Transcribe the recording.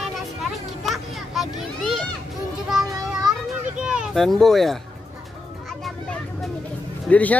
Nah, sekarang kita lagi di luncuran warna nih guys. Rainbow ya. Ada mbak juga nih guys. Dia di sini.